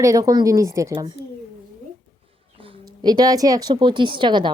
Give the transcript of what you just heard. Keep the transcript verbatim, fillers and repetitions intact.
এরকম জিনিস দেখলাম, এটা আছে একশো পঁচিশ টাকা দাম।